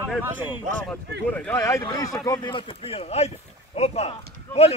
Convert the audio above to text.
Bravo, Matko, guraj, daj, ajde, Brišak, ovdje imate 3-1, ajde. Opa, bolje.